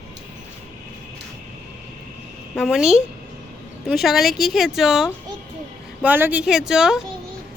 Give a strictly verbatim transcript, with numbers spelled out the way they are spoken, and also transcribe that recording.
মামনি, তুমি সকালে কি খেয়েছো? বলো কি খেয়েছো?